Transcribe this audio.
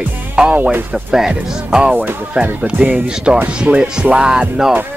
Always the fattest, always the fattest. But then you start sliding off.